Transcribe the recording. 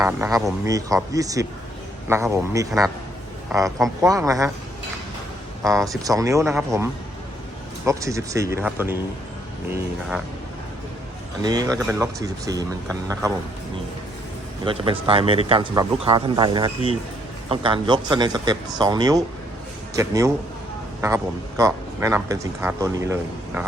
นะครับผมมีขอบ 20 นะครับผมมีขนาด ความกว้างนะฮะ12 นิ้วนะครับผมลบ 44 นะครับตัวนี้นี่นะฮะ อันนี้ก็จะเป็นลบ 44 เหมือนกันนะครับผมนี่ ก็จะเป็นสไตล์อเมริกันสำหรับลูกค้าท่านใดนะฮะที่ต้องการยกในสเต็ป 2 นิ้ว 7 นิ้ว นะครับผมก็แนะนำเป็นสินค้าตัวนี้เลยนะครับ